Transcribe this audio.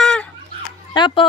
Tapos,